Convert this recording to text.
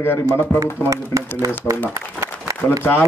గారి మన ప్రభుత్వం అని చెప్పి నేను తెలియజేస్తా ఉన్నా. వాళ్ళు చాలా.